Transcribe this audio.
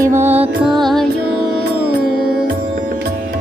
ಕಾಯೋ.